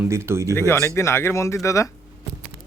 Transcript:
মন্দির তৈরি হয়েছে। এটা কি অনেকদিন আগের মন্দির দাদা?